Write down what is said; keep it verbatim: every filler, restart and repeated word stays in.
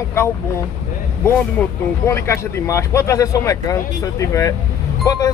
Um carro bom, bom de motor, bom de caixa de marcha. Pode trazer seu mecânico se você tiver. Pode trazer.